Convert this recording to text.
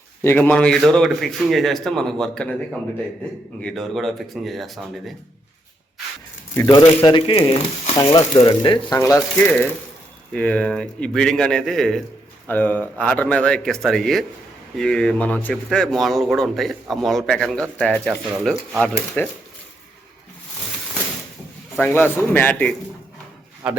ఇక మనం ఈ డోర్ ఒకటి ఫిక్సింగ్ చేసేస్తే మనకు వర్క్ అనేది కంప్లీట్ అయింది. ఇంక ఈ డోర్ కూడా ఫిక్సింగ్ చేసేస్తామండి. ఇది ఈ డోర్ వచ్చేసరికి సన్గ్లాస్ డోర్ అండి. సన్గ్లాస్కి ఈ బీడింగ్ అనేది ఆర్డర్ మీద ఎక్కిస్తారు. ఇవి మనం చెప్తే మోడల్ కూడా ఉంటాయి. ఆ మోడల్ ప్రకారంగా తయారు చేస్తారు వాళ్ళు ఆర్డర్ ఇస్తే. సన్గ్లాసు మ్యాటి.